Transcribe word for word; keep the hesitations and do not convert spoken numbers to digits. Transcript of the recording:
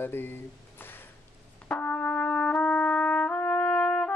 Ready.